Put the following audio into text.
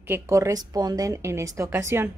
que corresponden en esta ocasión.